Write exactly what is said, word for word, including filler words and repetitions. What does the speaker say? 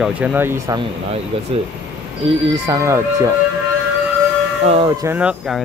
九千二一三五，然后一个是一一三二九二二千二，感。